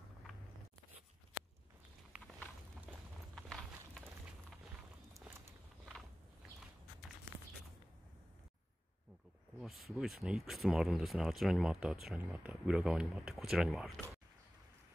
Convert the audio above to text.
ここはすごいですね。いくつもあるんですね。あちらにもあった、あちらにもあった、裏側にもあって、こちらにもあると。